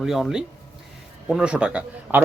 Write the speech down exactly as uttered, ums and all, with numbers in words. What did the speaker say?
Only only পনেরোশো টাকা। আর।